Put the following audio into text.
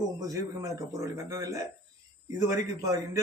9 சீப்புக்கு மேலே கற்பூரவள்ளி வந்ததில்லை. இது வரைக்கும் இப்போ.